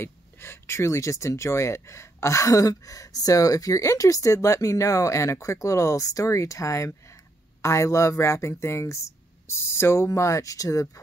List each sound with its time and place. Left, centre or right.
0.0 s speech: left